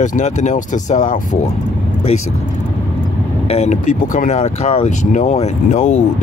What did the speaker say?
There's nothing else to sell out for, basically. And the people coming out of college know.